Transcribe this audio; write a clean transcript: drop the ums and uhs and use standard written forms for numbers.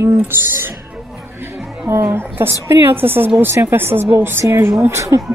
Ó, tá super em alta essas bolsinhas com essas bolsinhas junto.